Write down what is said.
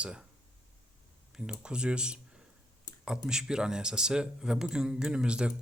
1961 Anayasası ve bugün günümüzde.